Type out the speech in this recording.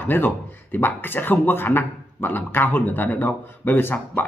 Hết rồi thì bạn sẽ không có khả năng bạn làm cao hơn người ta được đâu. Bởi vì sao? Bạn.